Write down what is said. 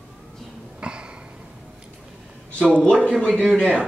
So what can we do now?